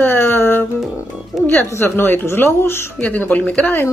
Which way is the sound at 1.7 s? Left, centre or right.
Left.